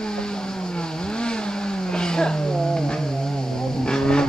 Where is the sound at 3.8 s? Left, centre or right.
Left.